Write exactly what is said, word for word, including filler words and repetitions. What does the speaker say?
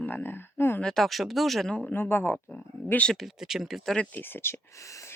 У мене. Ну, не так, щоб дуже, ну, ну багато. Більше, ніж півтори тисячі.